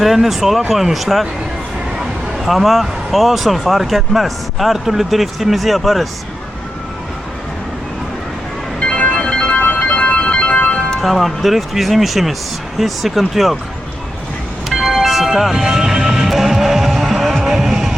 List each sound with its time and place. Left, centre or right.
0.0 s speech: centre
2.4 s speech: centre
8.8 s music: left
9.6 s music: left
11.0 s speech: centre
14.7 s music: centre